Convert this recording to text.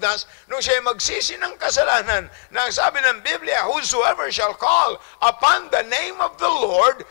Nung siya magsisi ng kasalanan, na ang sabi ng Biblia, "Whosoever shall call upon the name of the Lord